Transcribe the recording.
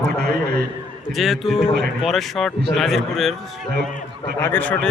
যেহেতু পরের শট নাজিরপুরের, আগের শটে।